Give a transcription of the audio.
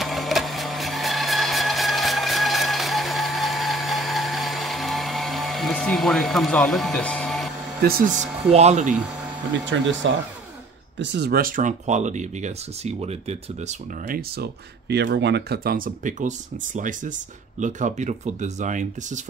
Let's see what it comes out. Look at this. This is quality. Let me turn this off. This is restaurant quality, if you guys can see what it did to this one, all right? So if you ever want to cut down some pickles and slices, look how beautiful design. This is for